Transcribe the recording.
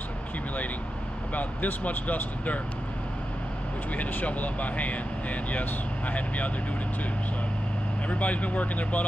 Accumulating about this much dust and dirt, which we had to shovel up by hand. And yes, I had to be out there doing it too. So everybody's been working their butt